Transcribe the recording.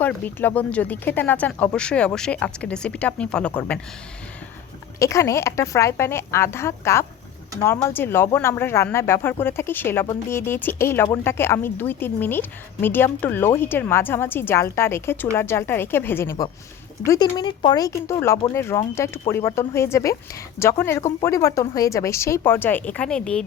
Bit লবণ যদি খেতে না চান, অবশ্যই অবশ্যই আজকের রেসিপিটা আপনি ফলো করবেন। এখানে একটা ফ্রাই প্যানে আধা কাপ নর্মাল যে লবণ আমরা রান্নায় ব্যবহার করে থাকি সেই লবণ দিয়ে দিয়েছি। এই লবণটাকে আমি 2-3 minute medium to low হিটের মাঝামাঝি জালটা রেখে, চুলার জালটা রেখে ভেজে নিব। 2-3 মিনিট পরেই কিন্তু লবণের রঙটা একটু পরিবর্তন হয়ে যাবে। যখন এরকম পরিবর্তন হয়ে যাবে সেই পর্যায়ে এখানে দিয়ে